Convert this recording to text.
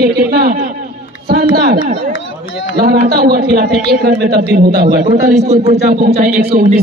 कितना शानदार लहराता हुआ खिला था, एक रन में तब्दील होता हुआ। Total score board जा पहुंचा है 119।